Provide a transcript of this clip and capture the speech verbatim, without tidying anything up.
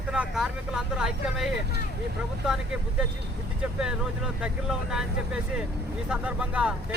కార్మికులందరూ ఐక్యమై ఈ ప్రభుత్వానికి బుద్ధి బుద్ధి చెప్పే రోజులు దగ్గరలో ఉన్నాయని చెప్పేసి ఈ సందర్భంగా.